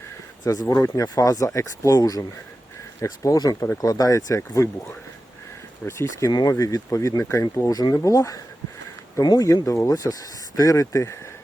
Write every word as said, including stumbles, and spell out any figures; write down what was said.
Це зворотня фаза explosion. Explosion перекладається як вибух. В російській мові відповідника implosion не було, тому їм довелося стирити.